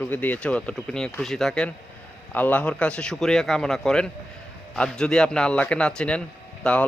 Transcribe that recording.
দিয়েছে অতটুকু নিয়ে খুশি থাকেন, আল্লাহর কাছে শুকরিয়া কামনা করেন। আর যদি আপনি আল্লাহকে না চিনেন তাহলে।